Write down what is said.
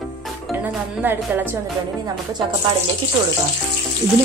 എണ്ണ നന്നായിട്ട് തിളച്ച് വന്നിട്ടുണ്ട്. ഇനി നമുക്ക് ചക്കപ്പാടിലേക്ക് ഇട്ട് കൊടുക്കാം. ഇതിന്.